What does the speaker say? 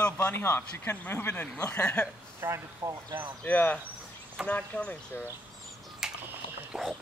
Little bunny hop. She couldn't move it anymore. Trying to pull it down. Yeah. It's not coming, Sarah.